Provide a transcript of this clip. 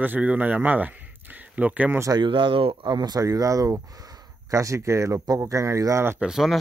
Recibido una llamada. Lo que hemos ayudado casi que lo poco que han ayudado a las personas.